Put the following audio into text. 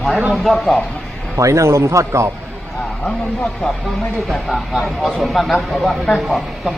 หอยนางรมทอดกรอบ หอยนางรมทอดกรอบ หอยนางรมทอดกรอบก็ไม่ได้แตกต่างกับอส่วนมากนะแต่ว่าแป้งกรอบต้อง